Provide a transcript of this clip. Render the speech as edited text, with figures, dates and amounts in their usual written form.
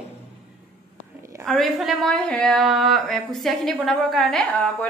আৰু এইফালে মই কুচিয়াখিনি বনাবৰ কাৰণে বইল।